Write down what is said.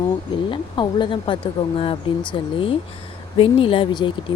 இல்லைன்னா அவ்வளோதான் பார்த்துக்கோங்க அப்படின்னு சொல்லி வெண்ணிலா விஜய்கிட்டையும்.